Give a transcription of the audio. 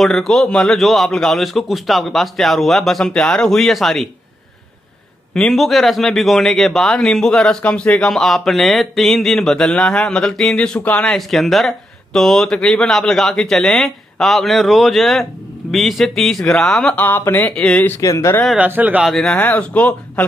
Powder को मतलब जो आप लगा लो इसको, कुश्ता आपके पास तैयार हुआ है, भस्म तैयार हुई है सारी। नींबू के रस में भिगोने के बाद नींबू का रस कम से कम आपने 3 दिन बदलना है, मतलब 3 दिन सुखाना है इसके अंदर। तो तकरीबन आप लगा के चलें, आपने रोज 20 से 30 ग्राम आपने इसके अंदर रस लगा देना है। उसको।